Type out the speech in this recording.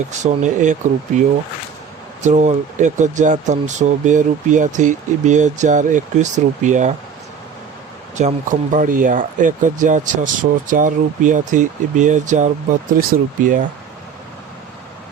101 રૂપિયો. ધ્રોલ 1302 રૂપિયાથી 2021 રૂપિયા. જામખંભાળિયા 1604 રૂપિયાથી 2032 રૂપિયા.